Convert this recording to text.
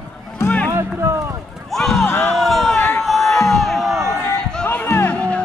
4, 3, 2, 1.